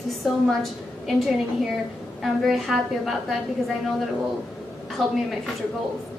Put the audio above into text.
So much interning here, and I'm very happy about that because I know that it will help me in my future goals.